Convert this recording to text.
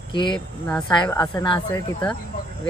की साहेब, असं ना असं तिथं.